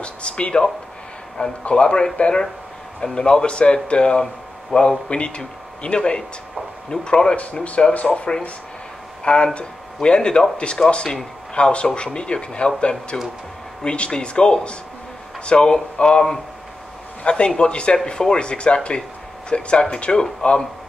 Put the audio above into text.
Speed up and collaborate better. And another said, well, we need to innovate, new products, new service offerings. And we ended up discussing how social media can help them to reach these goals. So I think what you said before is exactly true.